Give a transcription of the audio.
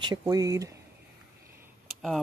Chickweed.